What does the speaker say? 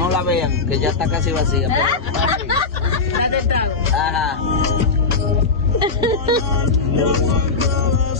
No la vean, que ya está casi vacía. Ajá.